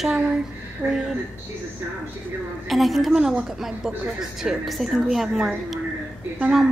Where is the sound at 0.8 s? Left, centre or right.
Centre.